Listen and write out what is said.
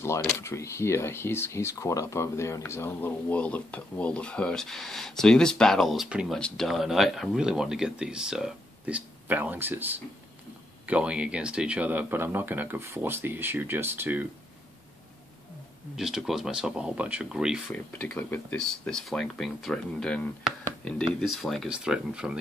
Light infantry here. He's caught up over there in his own little world of hurt. So yeah, this battle is pretty much done. I really wanted to get these phalanxes going against each other, but I'm not going to force the issue just to cause myself a whole bunch of grief, particularly with this flank being threatened, and indeed this flank is threatened from